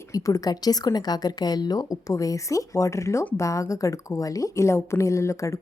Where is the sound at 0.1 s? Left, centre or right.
Left.